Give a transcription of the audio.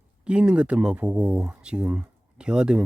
끼 있는 것들만 보고 지금 개화되면.